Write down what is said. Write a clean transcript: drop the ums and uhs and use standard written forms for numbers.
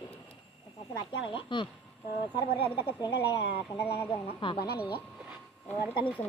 तो सर से बात किया मैंने, तो सर बोल रहे हैं अभी तक फेंडर लाइनर जो है ना, वो बना नहीं है, वो अभी कमिंग सून.